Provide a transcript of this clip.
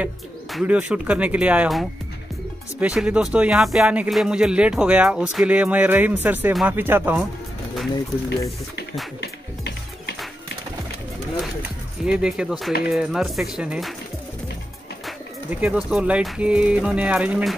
Video shoot करने के लिए आया हूँ। स्पेशली दोस्तों यहाँ पे आने के लिए मुझे लेट हो गया, उसके लिए मैं रहीम सर से माफ़ी चाहता हूँ। नहीं कुछ भी ऐसे। ये देखिए दोस्तों, ये नर्स सेक्शन है। देखिए दोस्तों, लाइट की इन्होंने अरेंजमेंट।